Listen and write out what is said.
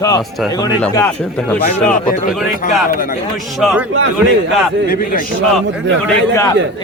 মাছটা এখন নিলাম হচ্ছে, দেখার চেষ্টা করব কত টাকা। 2100, 2100, 2100, 2100।